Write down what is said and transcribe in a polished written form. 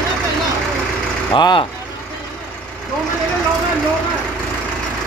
हाँ।